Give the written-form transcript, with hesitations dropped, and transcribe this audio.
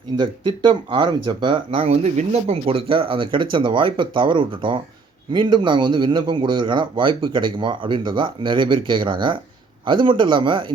இந்த திட்டம் ஆரம்பித்தப்ப நாங்கள் வந்து விண்ணப்பம் கொடுக்க அந்த கிடைச்ச அந்த வாய்ப்பை தவற விட்டுட்டோம். மீண்டும் நாங்கள் வந்து விண்ணப்பம் கொடுக்கறதுக்கான வாய்ப்பு கிடைக்குமா அப்படின்றது தான் நிறைய பேர் கேட்குறாங்க. அது மட்டும் இல்லாமல்.